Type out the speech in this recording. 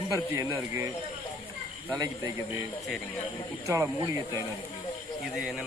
செம்பருத்தி எண்ணெய் இருக்குது, தலைக்கு தேய்க்கிறது. சரிங்க. குற்றால மூலிகை தைலம் இருக்குது. இது என்ன?